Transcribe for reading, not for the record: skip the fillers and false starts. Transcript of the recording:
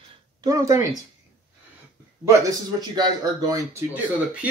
Don't know what that means. But this is what you guys are going to do. So the